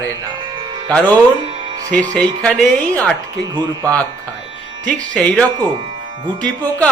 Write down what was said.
না, কারণ সে সেইখানেই আটকে ঘুরপাক খায়। ঠিক সেই রকম গুটি পোকা।